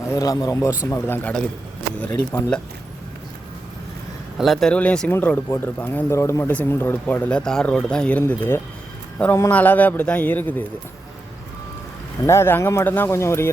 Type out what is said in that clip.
அதுவும் இல்லாமல் ரொம்ப வருஷமாக அப்படி தான் கிடக்குது. இது ரெடி பண்ணல. எல்லா தெருவுலேயும் சிமெண்ட் ரோடு போட்டிருப்பாங்க. இந்த ரோடு மட்டும் சிமெண்ட் ரோடு போடலை, தார் ரோடு தான் இருந்தது. ரொம்ப நாளாகவே அப்படி தான் இருக்குது இது. ரெண்டாவது அங்கே மட்டும்தான் கொஞ்சம் ஒரு.